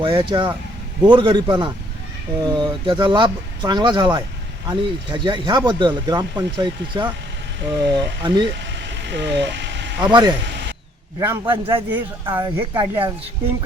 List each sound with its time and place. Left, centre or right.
0.0 s speech: right
8.8 s vehicle: right
10.0 s speech: centre
11.7 s speech: centre